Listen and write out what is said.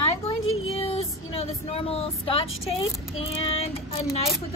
I'm going to use, you know, this normal Scotch tape and a knife with